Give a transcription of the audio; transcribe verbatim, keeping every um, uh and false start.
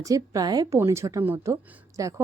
প্রায় পৌনে ছটা মতো। দেখো।